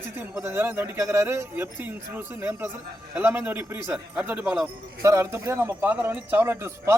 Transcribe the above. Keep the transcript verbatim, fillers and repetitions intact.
லட்சத்தி முப்பத்தஞ்சாயிரம் இந்த வண்டி கேட்குறாரு. FC, insurance, name transfer எல்லாமே இந்த வண்டி ஃப்ரீ சார். அடுத்த வண்டி பார்க்கலாம் சார். அடுத்தபடியாக நம்ம பார்க்குற வண்டி செவ்ரோலெட் ஸ்பார்க்.